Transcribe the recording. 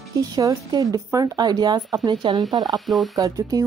की शर्ट्स के different ideas अपने चैनल पर अपलोड कर चुकी हूँ।